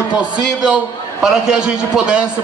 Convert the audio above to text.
Possível para que a gente pudesse.